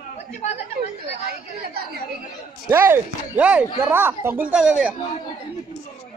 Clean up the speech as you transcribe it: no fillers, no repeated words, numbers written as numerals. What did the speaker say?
ఏయ్ ఏయ్ కర్రా తగులుతుంది అది.